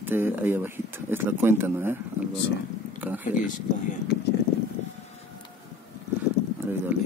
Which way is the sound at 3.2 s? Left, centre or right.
Left.